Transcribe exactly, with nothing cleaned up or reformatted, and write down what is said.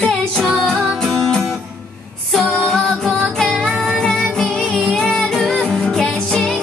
でしょう。そこから見える景色。